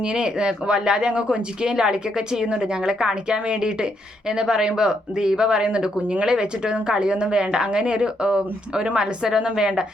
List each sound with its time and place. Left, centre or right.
0.0 s speech: right